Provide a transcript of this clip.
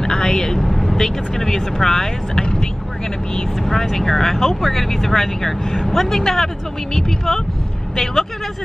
I think it's gonna be a surprise. I think we're gonna be surprising her. I hope we're gonna be surprising her. One thing that happens when we meet people, they look at us.